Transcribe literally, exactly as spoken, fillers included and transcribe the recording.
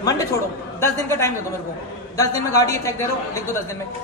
Monday छोड़ो, दस दिन का टाइम दे दो मेरे को, दस दिन में गाड़ी चेक दे रहा हूँ, लिख दो दस दिन में।